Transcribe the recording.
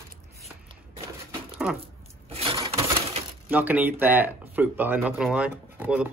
Huh. Not gonna eat that fruit bar, not gonna lie. Or the